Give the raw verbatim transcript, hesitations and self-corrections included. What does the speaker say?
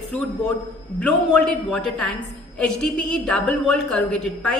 Flute board, blow molded water tanks, H D P E double walled corrugated pipe.